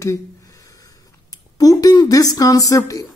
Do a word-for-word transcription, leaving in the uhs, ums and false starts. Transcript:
Putting this concept.